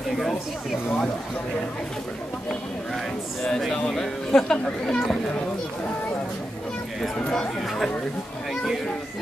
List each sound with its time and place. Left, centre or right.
3.9 s speech: centre
7.2 s speech: centre